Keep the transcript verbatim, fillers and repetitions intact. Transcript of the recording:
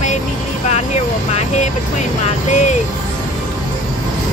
Made me leave out here with my head between my legs.